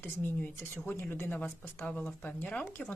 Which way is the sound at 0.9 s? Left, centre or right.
Left.